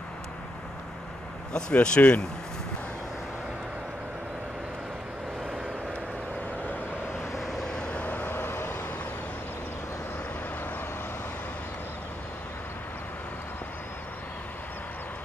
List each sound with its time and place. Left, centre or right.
1.5 s speech: left
7.6 s vehicle: left
8.0 s vehicle: left
8.3 s vehicle: left